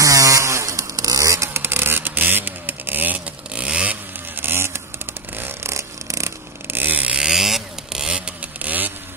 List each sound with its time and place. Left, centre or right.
0.0 s chainsaw: right
1.2 s vehicle: right
3.5 s vehicle: right
4.4 s vehicle: right
5.6 s a sound: right
6.7 s chainsaw: right
7.2 s vehicle: centre
8.1 s vehicle: right